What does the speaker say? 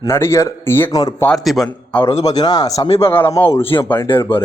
நடிகர் இயக்குனர் பார்த்திபன் அவர் வந்து பார்த்தீங்கன்னா சமீப காலமாக ஒரு விஷயம் பண்ணிகிட்டே இருப்பார்.